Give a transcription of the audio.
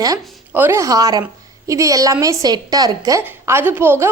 ஒரு ஹாரம், இது எல்லாமே செட்டாக இருக்குது. அது போக.